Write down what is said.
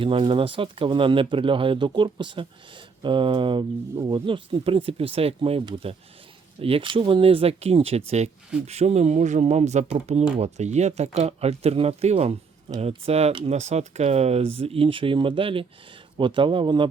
Оригінальна насадка, вона не прилягає до корпуса. От, ну, в принципі, все як має бути. Якщо вони закінчаться, що ми можемо вам запропонувати? Є така альтернатива, це насадка з іншої моделі, от, але вона